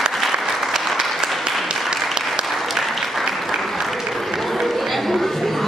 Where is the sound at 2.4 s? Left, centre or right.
Centre.